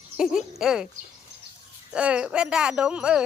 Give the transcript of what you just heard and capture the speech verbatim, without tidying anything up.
เออ เออแพนด้าดมเออ